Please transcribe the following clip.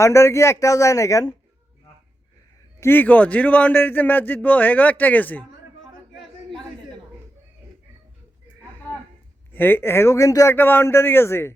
Boundary কি একটাও যায় না কেন? কি গো, জিরো বাউন্ডারিতে ম্যাচ জিতবো? হেগো একটা গেছে, হেগো কিন্তু একটা বাউন্ডারি গেছে।